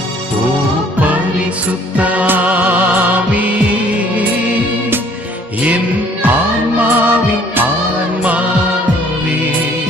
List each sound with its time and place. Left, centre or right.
0.9 s music: right
6.2 s music: right
8.2 s music: right